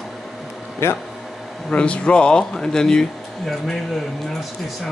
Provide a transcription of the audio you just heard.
Yeah, runs raw, and then you. Yeah, made a nasty sound.